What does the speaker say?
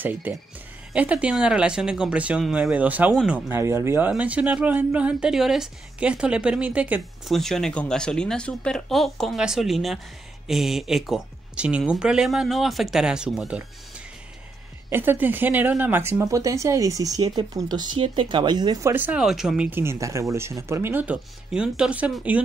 Aceite. Esta tiene una relación de compresión 9:2 a 1. Me había olvidado de mencionarlo en los anteriores, que esto le permite que funcione con gasolina super o con gasolina eco. Sin ningún problema, no afectará a su motor. Esta genera una máxima potencia de 17.7 caballos de fuerza a 8500 revoluciones por minuto y un